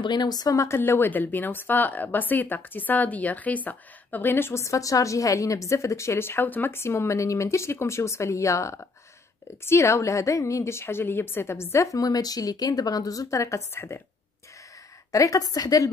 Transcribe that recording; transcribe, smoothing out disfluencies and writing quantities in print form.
بغينا وصفه ما قل ودل، بغينا وصفه بسيطة اقتصادية رخيصة، ما بغيناش وصفه تشارجيها علينا بزاف. هداكشي علاش حاولت maximum انني ما نديرش لكم شي وصفه اللي هي كثيرة ولا هذا، يعني ندير شي حاجة اللي هي بسيطة بزاف. المهم هادشي اللي كاين. دابا غندوزو لطريقه التحضير. طريقه التحضير.